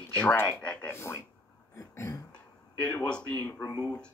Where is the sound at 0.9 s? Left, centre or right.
Left.